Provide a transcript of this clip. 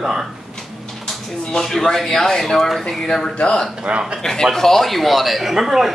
He'd look you right in the eye and know everything you'd ever done. Wow. And call you on it. Remember, like.